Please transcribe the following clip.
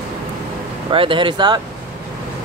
Alright, the head is out.